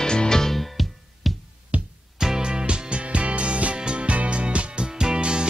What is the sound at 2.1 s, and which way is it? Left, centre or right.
Music, centre.